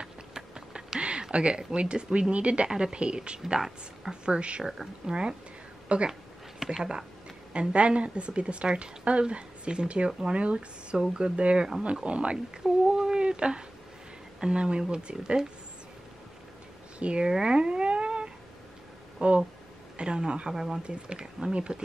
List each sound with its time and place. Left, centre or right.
0.0 s a sound: centre
1.3 s speech: right
6.6 s speech: centre
7.5 s speech: right
12.8 s a sound: right
14.4 s speech: right
17.0 s speech: right
17.3 s a sound: centre
19.2 s speech: right